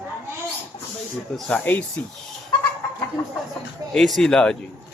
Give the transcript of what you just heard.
Dito sa AC. AC Lodging.